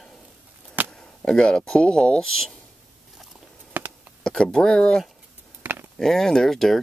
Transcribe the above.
I got a Pujols, a Cabrera, and there's Derek.